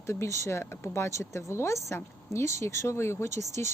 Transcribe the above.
Більше побачите волосся, ніж якщо ви його частіше.